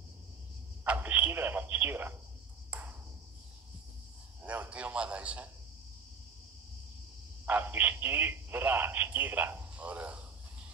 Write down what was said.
Απ' τη Σκύδρα είμαι, απ' τη Σκύδρα. Λέω, τι ομάδα είσαι; Απ' τη Σκύδρα, Σκύδρα. Ωραία.